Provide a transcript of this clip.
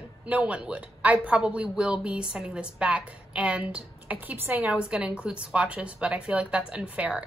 No one would. I probably will be sending this back, and I keep saying I was going to include swatches, but I feel like that's unfair.